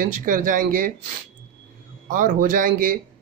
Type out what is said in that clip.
कर जाएंगे और हो जाएंगे।